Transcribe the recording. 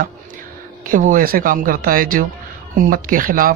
कि वो ऐसे काम करता है जो उम्मत के ख़िलाफ़।